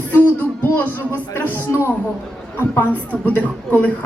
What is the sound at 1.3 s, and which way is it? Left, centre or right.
Speech, left.